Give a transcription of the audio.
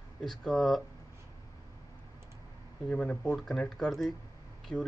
इसका ये मैंने पोर्ट कनेक्ट कर दी। क्यूरी।